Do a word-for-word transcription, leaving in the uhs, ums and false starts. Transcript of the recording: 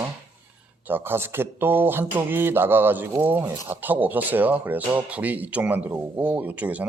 자, 가스켓도 한쪽이 나가가지고 예, 다 타고 없었어요. 그래서 불이 이쪽만 들어오고 이쪽에서는.